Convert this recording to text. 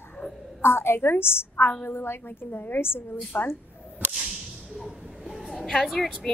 Eggers. I really like making the eggers. They're really fun. How's your experience?